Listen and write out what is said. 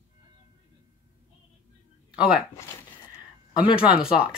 Okay. I'm gonna try on the socks.